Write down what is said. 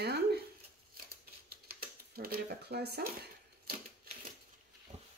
Down for a bit of a close-up.